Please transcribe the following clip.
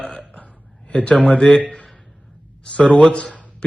ह्याच्यामध्ये सर्वच.